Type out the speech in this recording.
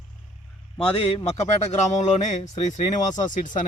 మాది మక్కపేట గ్రామంలోని శ్రీ శ్రీనివాస సీడ్స్ అనే.